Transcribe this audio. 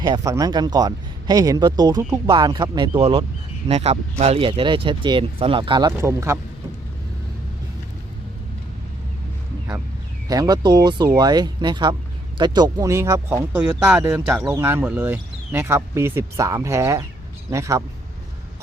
แถบฝั่งนั้นกันก่อน ให้เห็นประตูทุกๆ บานครับในตัวรถนะครับรายละเอียดจะได้ชัดเจนสำหรับการรับชมครับ นี่ครับแผงประตูสวยนะครับ กระจกพวกนี้ครับของ Toyota เดิมจากโรงงานหมดเลยนะครับ ปี 13 แท้นะครับ